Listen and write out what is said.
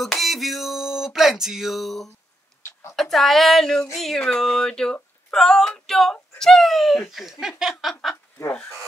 Give you plenty o. Ó ta lẹ́nu bí ròdò ròdò jẹ́.